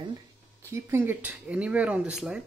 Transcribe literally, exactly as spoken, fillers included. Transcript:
And keeping it anywhere on this line.